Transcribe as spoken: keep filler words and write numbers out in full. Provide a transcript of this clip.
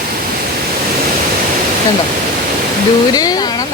കണ്ടോ, ദൂരെ കാണാൻ.